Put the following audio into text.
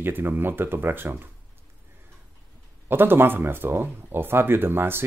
Για την νομιμότητα των πράξεών του. Όταν το μάθαμε αυτό, ο Φάμπιο Ντε Μάσι.